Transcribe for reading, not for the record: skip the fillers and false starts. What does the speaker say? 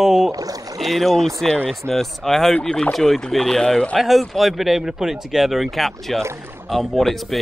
In all seriousness, I hope you've enjoyed the video. I hope I've been able to put it together and capture what it's been.